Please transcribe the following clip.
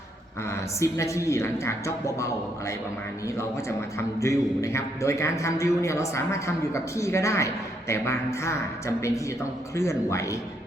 10 นาทีหลังจาก jog เบาๆอะไรประมาณนี้เราก็จะมาทำ drill นะครับ โดยการทำ drill เนี่ยเราสามารถทำอยู่กับที่ก็ได้ แต่บางท่าจำเป็นที่จะต้องเคลื่อนไหว